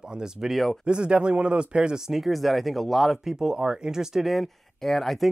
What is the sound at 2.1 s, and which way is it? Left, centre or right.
Speech, centre.